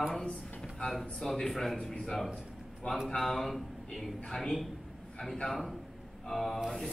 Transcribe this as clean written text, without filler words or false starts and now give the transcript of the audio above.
Towns had so different results. One town in Kami Town, it